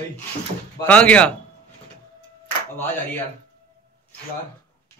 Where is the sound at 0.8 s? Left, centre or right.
Centre.